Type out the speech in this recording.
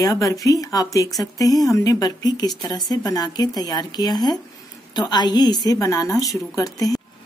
यह बर्फी आप देख सकते हैं हमने बर्फी किस तरह से बना के तैयार किया है। तो आइए इसे बनाना शुरू करते हैं।